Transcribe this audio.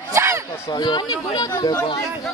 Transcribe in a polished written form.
Orta saha yok. Defans.